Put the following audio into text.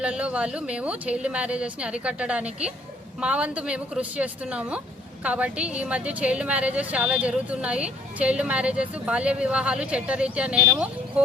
వాళ్ళు మేము చైల్డ్ మ్యారేజెస్ని అరికట్టడానికి మా వంతు మేము కృషి చేస్తున్నాము. కాబట్టి ఈ మధ్య చైల్డ్ మ్యారేజెస్ చాలా జరుగుతున్నాయి. చైల్డ్ మ్యారేజెస్, బాల్య వివాహాలు చట్టరీత్యా నేరము.